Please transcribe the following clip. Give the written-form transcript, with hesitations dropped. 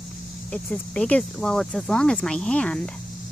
It's as big as, well, it's as long as my hand.